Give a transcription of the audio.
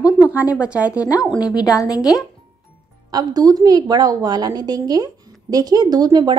साबुत मखाने बचाए थे ना, उन्हें भी डाल देंगे। अब दूध में एक बड़ा उबाल आने देंगे। देखिए दूध में बड़ा